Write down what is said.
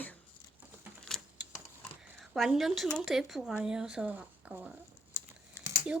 완전 투명 테이프가 아니어서 아까워요. 이거.